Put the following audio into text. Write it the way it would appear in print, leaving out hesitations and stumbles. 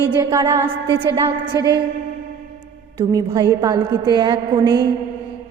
যে কারা আসতেছে ডাক ছেড়ে। তুমি ভয়ে পালকিতে এক কোণে।